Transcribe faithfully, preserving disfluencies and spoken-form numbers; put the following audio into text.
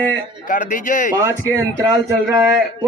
कर दीजिए। पांच के अंतराल चल रहा है।